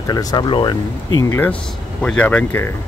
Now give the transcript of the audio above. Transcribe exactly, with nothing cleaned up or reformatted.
Que les hablo en inglés, pues ya ven que.